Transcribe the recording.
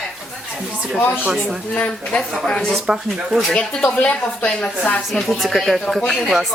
Смотрите, какая классная. Здесь пахнет кожей. Γιατί το βλέπω αυτό ένα τσάκι. Смотрите, как классно.